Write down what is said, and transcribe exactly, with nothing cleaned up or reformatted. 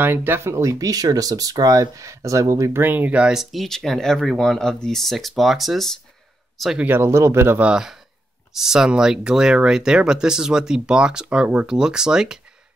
Definitely be sure to subscribe, as I will be bringing you guys each and every one of these six boxes. Looks like we got a little bit of a sunlight glare right there, but this is what the box artwork looks like.